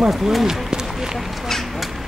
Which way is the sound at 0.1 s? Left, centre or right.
Centre.